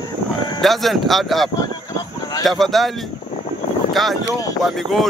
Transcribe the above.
Doesn't add up. Tafadhali Kanjo wa Migori.